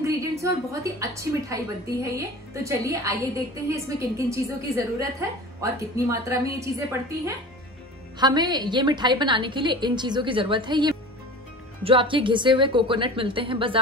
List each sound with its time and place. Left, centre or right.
0.0 s a woman's voice: centre
4.3 s a woman's voice: centre